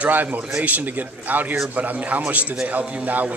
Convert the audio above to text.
Drive, motivation to get out here, but I mean, how much do they help you now?